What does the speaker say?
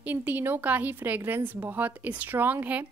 इन तीनों का ही फ्रेग्रेंस बहुत स्ट्रॉन्ग है।